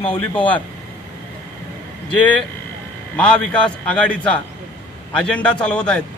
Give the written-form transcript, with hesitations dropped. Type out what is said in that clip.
माऊली पवार जे महाविकास आघाडीचा अजेंडा चालवत आहेत.